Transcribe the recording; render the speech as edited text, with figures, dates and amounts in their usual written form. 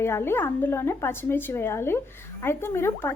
వేయాలి. అందులోనే పచ్చిమిర్చి వేయాలి. అయితే మీరు